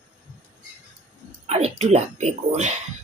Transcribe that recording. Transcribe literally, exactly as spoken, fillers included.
আর একটু লাগবে গুড়।